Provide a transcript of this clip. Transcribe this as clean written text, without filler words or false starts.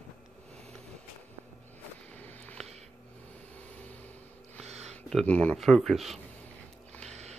Doesn't want to focus.